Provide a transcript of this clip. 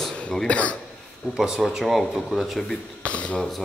Dolina. Upasovat ćemo auto ko da će biti za.